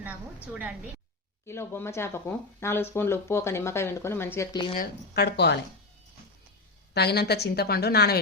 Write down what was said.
చూడండి. కిలో బొమ్మ చేపకు 4 స్పూన్లు ఉప్పు, ఒక నిమ్మకాయ వండుకొని మంచిగా క్లీన్గా కడుక్కోవాలి. తగినంత చింతపండు నానబెట్టాలి.